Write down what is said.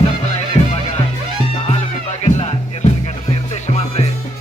ವಿಭಾಗ ನಾಲು ವಿಭಾಗ ಎಲ್ಲ ನಿರ್ದೇಶ ಮಾತ್ರ.